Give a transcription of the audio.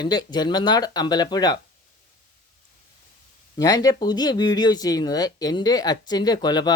എന്റെ ജന്മനാട് അമ്പലപ്പുഴ. ഞാൻ എന്റെ പുതിയ വീഡിയോ ചെയ്യുന്നത് എന്റെ അച്ഛന്റെ.